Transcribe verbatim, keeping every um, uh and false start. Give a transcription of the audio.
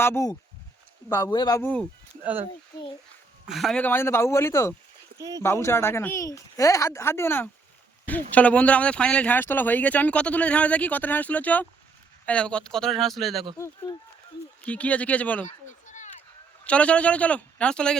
বাবু বাবু এ বাবু, আমি ওকে মাঝে মাঝে বাবু বলি তো, বাবু ছাড়া ডাকে না। এ হাত হাত দিও না। চলো বন্ধুরা, আমাদের ফাইনালি ঢ্যাঁড়স তোলা হয়ে গেছে। আমি কত তুলে ঢ্যাঁড়স দেখি, কত ঢ্যাঁড়স তুলেছো? এই দেখো কত কতটা ঢ্যাঁড়স তুলেছে দেখো। কি কি আছে কি আছে বলো। চলো চলো চলো চলো, ঢ্যাঁড়স তোলা হয়ে গেছে।